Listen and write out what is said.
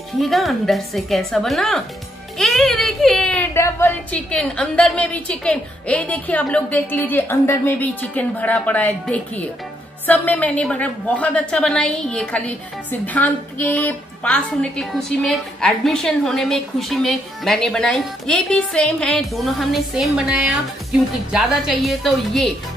देखिएगा अंदर से कैसा बना। ये देखिए डबल चिकन, अंदर में भी चिकन। ये देखिए आप लोग देख लीजिए, अंदर में भी चिकन भरा पड़ा है। देखिए सब में मैंने भरा, बहुत अच्छा बनाई। ये खाली सिद्धांत के पास होने की खुशी में, एडमिशन होने में खुशी में मैंने बनाई। ये भी सेम है, दोनों हमने सेम बनाया क्योंकि ज्यादा चाहिए तो ये।